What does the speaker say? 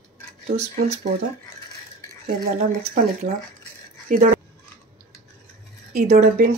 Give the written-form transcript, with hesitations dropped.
2 spoons போதும். இது நல்லா மிக்ஸ் பண்ணிக்கலாம். இதோட பின்.